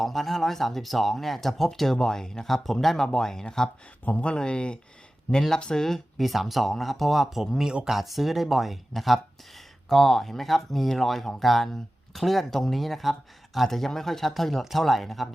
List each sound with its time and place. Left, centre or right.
0.0 s speech: centre
4.0 s speech: left
5.3 s speech: centre
5.8 s speech: centre